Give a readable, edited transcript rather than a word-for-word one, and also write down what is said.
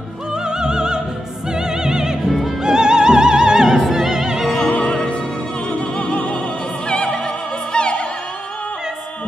(no speech)